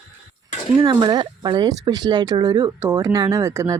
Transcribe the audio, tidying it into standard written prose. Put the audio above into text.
ഇന്ന് നമ്മൾ വളരെ സ്പെഷ്യലായിട്ടുള്ളൊരു തോരനാണ് വെക്കുന്നത്.